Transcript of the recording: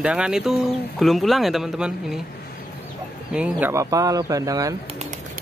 Bandangan itu belum pulang ya teman-teman. Ini nggak apa-apa kalau bandangan.